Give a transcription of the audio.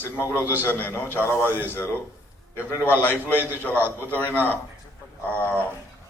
Cinema కూడా చూశాను నేను, చాలా బాగా చేశారు. డెఫినెట్ వాళ్ళ లైఫ్లో అయితే చాలా అద్భుతమైన.